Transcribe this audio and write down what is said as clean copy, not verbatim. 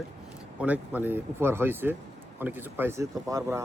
অনেক মানে উপহার হয়েছে, অনেক কিছু পাইছে। তো পাওয়ার পর।